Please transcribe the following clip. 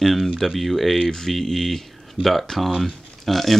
MWAVE.com.